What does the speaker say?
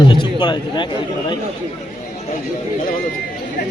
চুপ করা হয়েছে, দেখ।